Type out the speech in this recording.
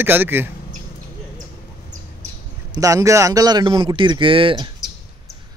அதுக்கு இந்த அங்கெல்லாம் 2-3 குட்டி இருக்கு.